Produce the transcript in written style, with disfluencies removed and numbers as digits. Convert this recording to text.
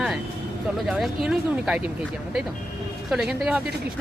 হ্যাঁ চলো যাওয়া যাক। Unique unique item খেয়েছি আমরা, তাই তো? চলো এখান থেকে ভাবছি একটু কৃষ্ণ।